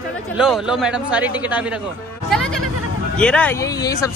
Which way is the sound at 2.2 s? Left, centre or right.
Centre.